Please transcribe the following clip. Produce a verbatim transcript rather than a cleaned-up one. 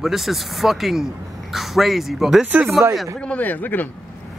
But this is fucking crazy, bro. This is like, look at my man. Look at my man. Look at him.